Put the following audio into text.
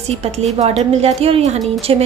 सी पतली बॉर्डर मिल जाती है और यहाँ नीचे में।